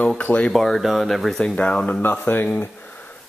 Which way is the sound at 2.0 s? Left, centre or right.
Left.